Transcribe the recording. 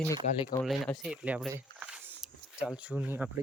કાલે ઘઉં લઈને આવશે એટલે આપણે ચાલશું નહીં આપણે.